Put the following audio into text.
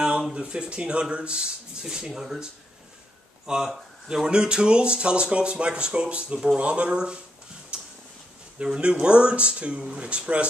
The 1500s, 1600s. There were new tools, telescopes, microscopes, the barometer. There were new words to express